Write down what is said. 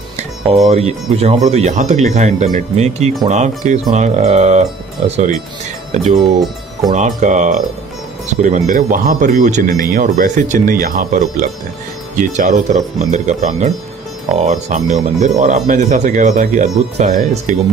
और कुछ जगहों पर तो यहाँ तक लिखा है इंटरनेट में कि कोणार्क के जो कोणार्क का सूर्य मंदिर है वहाँ पर भी वो चिन्ह नहीं है, और वैसे चिन्ह यहाँ पर उपलब्ध हैं। ये चारों तरफ मंदिर का प्रांगण और सामने वो मंदिर। और अब मैं जैसा आपसे कह रहा था कि अद्भुत सा है, इसके गुंबद।